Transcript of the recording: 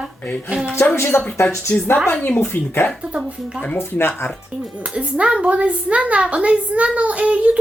Chciałbym się zapytać, czy zna pani Mufinkę? To Mufinka. Mufina Art. Znam, bo ona jest znana. Ona jest znaną.